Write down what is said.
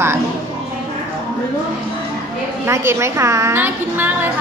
น่ากินไหมคะ น่ากินมากเลยค่ะ